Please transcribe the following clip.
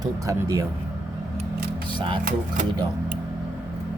ธุคำเดียว สาธุคือดอก